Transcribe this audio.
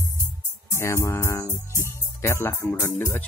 Em test lại một lần nữa.